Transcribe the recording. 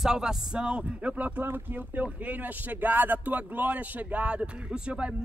Salvação. Eu proclamo que o teu reino é chegado, a tua glória é chegada. O Senhor vai